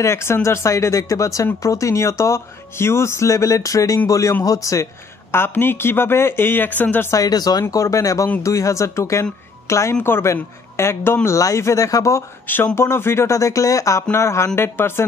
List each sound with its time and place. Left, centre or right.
0.0 s speech: left
5.3 s speech: left
7.1 s speech: left
7.7 s speech: left
12.4 s speech: left